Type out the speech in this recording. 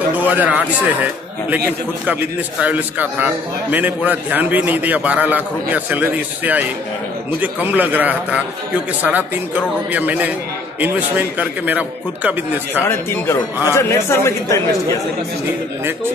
2008 से है, लेकिन खुद का बिजनेस ट्रैवल्स का था। मैंने पूरा ध्यान भी नहीं दिया। 12 लाख रुपया सैलरी इससे आई, मुझे कम लग रहा था, क्योंकि 3.5 करोड़ रुपया मैंने इन्वेस्टमेंट करके मेरा खुद का बिजनेस था। 3.5 करोड़। हाँ। अच्छा, नेटसर्फ में कितना इन्वेस्ट किया सर? नेक्स्ट।